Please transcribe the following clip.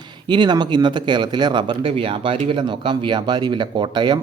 ഇനി നമുക്ക് ഇന്നത്തെ കേരളത്തിലെ റബ്ബറിന്റെ വ്യാപാരി വില നോക്കാം. വ്യാപാരി വില കോട്ടയം.